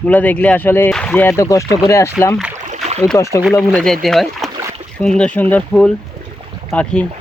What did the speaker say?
দেখলে আসলে যে এত কষ্ট করে আসলাম, ওই কষ্টগুলো ভুলে যাইতে হয়। সুন্দর সুন্দর ফুল, পাখি।